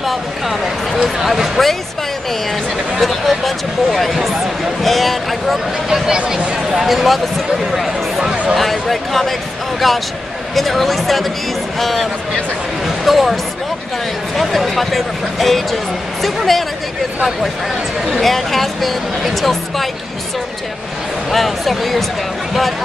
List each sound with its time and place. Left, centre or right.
0.0 s a sound: centre
1.0 s speech: centre
3.0 s speech: centre
5.9 s speech: centre
6.9 s speech: centre
8.3 s a sound: right
8.5 s speech: centre
18.0 s speech: centre
21.3 s speech: centre